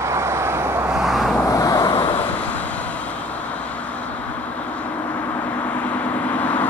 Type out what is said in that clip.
(no speech)